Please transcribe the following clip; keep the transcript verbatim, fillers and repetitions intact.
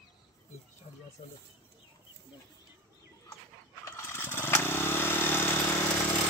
Start చేస్తాను.